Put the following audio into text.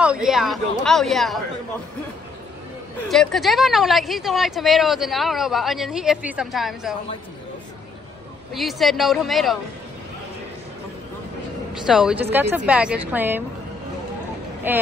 Oh yeah. Oh yeah. Because Javon don't like, he don't like tomatoes, and I don't know about onions. He iffy sometimes, so. I like tomatoes. You said no tomato. So we just got to baggage claim.